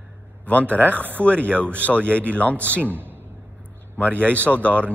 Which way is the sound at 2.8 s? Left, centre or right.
Right.